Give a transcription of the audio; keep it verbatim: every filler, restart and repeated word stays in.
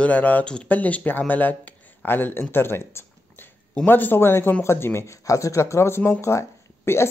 دولارات وتبلش بعملك على الإنترنت. وما بدي أطول عليكم المقدمة، حاترك لك رابط الموقع.